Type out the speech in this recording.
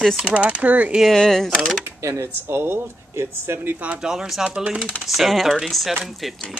This rocker is oak, and it's old. It's $75, I believe. So $37.50.